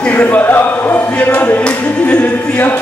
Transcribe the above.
Y resbalaba por las piernas de ella y le decía: